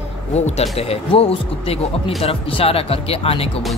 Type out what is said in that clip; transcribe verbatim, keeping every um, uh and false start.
वो उतरते हैं। वो उस कुत्ते को अपनी तरफ इशारा करके आने को बोलते।